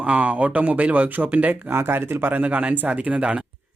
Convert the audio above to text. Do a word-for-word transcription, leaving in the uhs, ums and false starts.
Automobile വർക്ക്ഷോപ്പിന്റെ കാര്യത്തിൽ പറയുന്നത് കാണാൻ സാധിക്കുന്നതാണ്.